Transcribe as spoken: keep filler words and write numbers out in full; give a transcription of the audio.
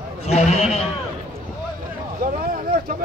Su arenu.